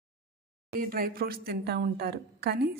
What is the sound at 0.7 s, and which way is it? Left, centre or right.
A woman's voice, right.